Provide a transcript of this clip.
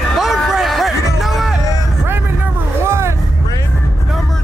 Both Raymond, you know what? Raymond number 1. Number